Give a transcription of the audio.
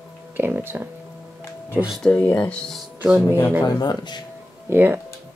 Gamertag. Just yes, join me in anything. Match. Yeah.